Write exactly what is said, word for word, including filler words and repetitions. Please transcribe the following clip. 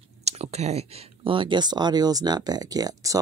Okay. Well, I guess audio's not back yet. So.